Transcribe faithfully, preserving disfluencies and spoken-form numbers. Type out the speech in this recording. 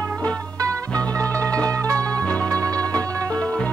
(no speech)